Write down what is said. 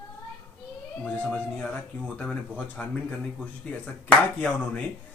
मुझे समझ नहीं आ रहा क्यों होता है। मैंने बहुत छानबीन करने की कोशिश की, ऐसा क्या किया उन्होंने।